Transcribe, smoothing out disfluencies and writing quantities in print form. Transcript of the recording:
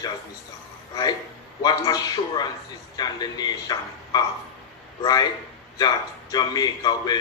Mr. Hall, right? What assurances can the nation have, right, that Jamaica will